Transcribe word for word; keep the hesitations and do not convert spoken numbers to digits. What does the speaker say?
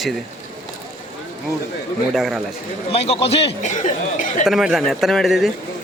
ఇది మూడు ఎకరాలు వేసింది. ఎత్తన మేడ దాన్ని ఎత్తన మేడది ఇది.